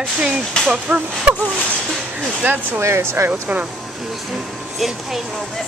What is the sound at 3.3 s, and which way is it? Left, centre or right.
Speech, right.